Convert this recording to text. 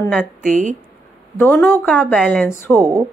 उन्नति दोनों का बैलेंस हो।